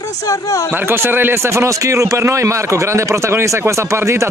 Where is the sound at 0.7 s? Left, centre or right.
Right.